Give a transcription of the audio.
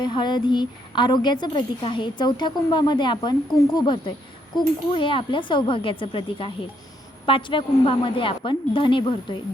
हळद ही आरोग्याचं प्रतीक आहे. चौथ्या कुंभामध्ये आपण कुंकू भरतोय. कुंकू हे आपल्या सौभाग्याचं प्रतीक आहे. पाचव्या कुंभामध्ये आपण धने भरतोय.